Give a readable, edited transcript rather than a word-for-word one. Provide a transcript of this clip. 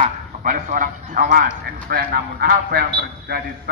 Kepada seorang Thomas and Friend, namun apa yang terjadi?